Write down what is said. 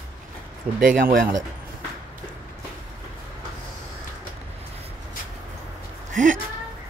Food കഴിക്കാൻ പോയി ഞങ്ങൾ.